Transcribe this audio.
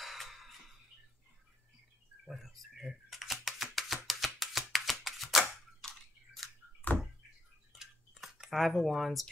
What else here? Five of Wands,